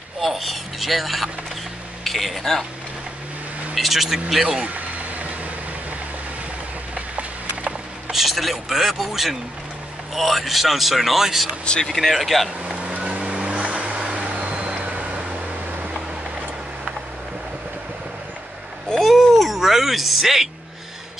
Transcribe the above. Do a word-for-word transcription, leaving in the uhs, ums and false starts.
Oh, did you hear that? Okay, now. It's just a little, it's just the little burbles and oh, it just sounds so nice. Let's see if you can hear it again. Oh, Rosie!